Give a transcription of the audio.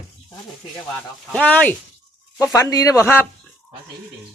ท่านซื้อได้ว่าดอกครับ ว้ายว่าฝันดีนะบ่ครับ ฝันดีดี